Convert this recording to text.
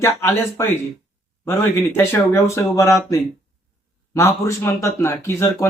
त्या आल्याच पाहिजे, बरोबर की नाही? त्याशिवाय व्यवसाय उभा राहत नाही. महापुरुष म्हणतात ना की जर.